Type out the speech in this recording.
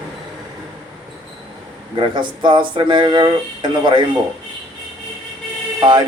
ഗൃഹസ്ഥാശ്രമികൾ എന്ന് പറയുമ്പോൾ ഭാര്യ.